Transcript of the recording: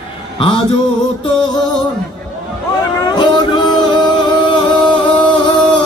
আজও তোর।